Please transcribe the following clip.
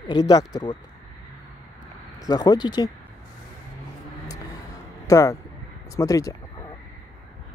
Редактор, вот. Заходите. Так, смотрите.